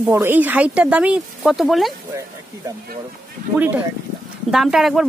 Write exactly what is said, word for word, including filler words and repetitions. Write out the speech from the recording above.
বড় এই হাইটটার দামই কত বললেন? কুড়িটা। দামটা আরেকবার।